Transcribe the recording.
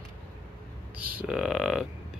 It's